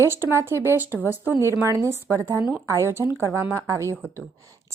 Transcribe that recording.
બેસ્ટમાંથી best વસ્તુ નિર્માણની સ્પર્ધાનું આયોજન કરવામાં આવ્યું હતું.